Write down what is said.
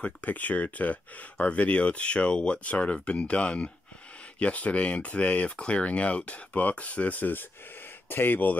Quick picture to our video to show what sort of been done yesterday and today of clearing out books. This is table.